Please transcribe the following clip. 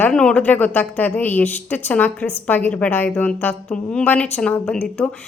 ನೋಡಿದ್ರೆ ಗೊತ್ತಾಗ್ತಾ ಇದೆ ಎಷ್ಟು ಚೆನ್ನಾಗಿ ಕ್ರಿಸ್ಪಾಗಿರಬೇಡ ಇದು ಅಂತ. ತುಂಬಾ ಚೆನ್ನಾಗಿ ಬಂದಿತ್ತು.